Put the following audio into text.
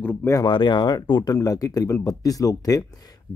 Group में हमारे यहाँ टोटल मिला के करीबन 32 लोग थे।